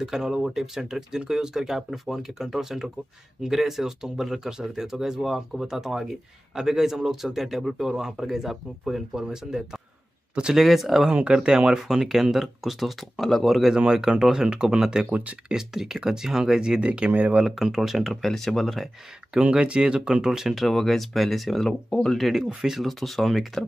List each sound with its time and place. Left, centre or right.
0.0 s speech: centre
11.2 s speech: centre
13.7 s speech: centre
15.0 s speech: right
15.7 s speech: centre
17.1 s speech: right
17.5 s speech: centre
18.2 s speech: centre
19.5 s speech: right
20.5 s speech: centre
22.5 s speech: centre
22.8 s speech: centre